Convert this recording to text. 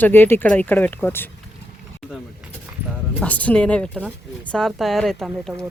Gate ఇక్కడ పెట్టుకోవచ్చు. First నేనే పెట్టనా? సార్ తయారవుతాను ఎట.